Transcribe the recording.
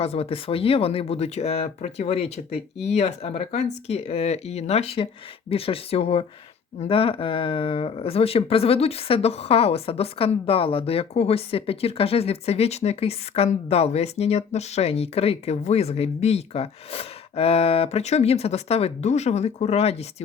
Показувати своє, вони будуть противоречити і американські, і наші більше всього. Да, в общем, призведуть все до хаоса, до скандала, до якогось. П'ятірка жезлів — це вічно якийсь скандал, вияснення отношений, крики, визги, бійка. Причому їм це доставить дуже велику радість.